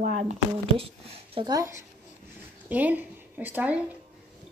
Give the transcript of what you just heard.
Why I'm doing this. So guys, and we're starting.